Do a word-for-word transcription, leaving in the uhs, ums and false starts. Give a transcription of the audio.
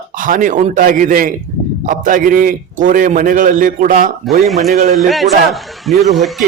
ಹಾನಿ ಉಂಟಾಗಿದೆ. ಅಪ್ತಾಗಿರಿ ಕೋರೆ ಮನೆಗಳಲ್ಲಿ ಕೂಡ, ಬೋಯಿ ಮನೆಗಳಲ್ಲಿ ಕೂಡ ನೀರು ಹೊಕ್ಕಿ.